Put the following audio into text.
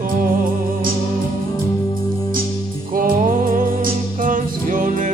Con canciones.